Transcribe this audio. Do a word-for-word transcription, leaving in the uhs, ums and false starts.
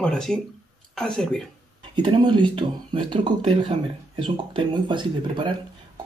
Ahora sí, a servir. Y tenemos listo nuestro cóctel Hammer. Es un cóctel muy fácil de preparar.